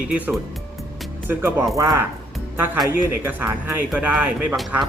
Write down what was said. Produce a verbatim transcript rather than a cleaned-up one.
ที่สุด ซึ่งก็บอกว่าถ้าใครยื่นเอกสารให้ก็ได้ไม่บังคับ